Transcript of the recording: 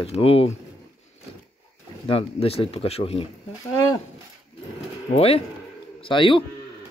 De novo. Dá esse leite pro cachorrinho. Olha, saiu?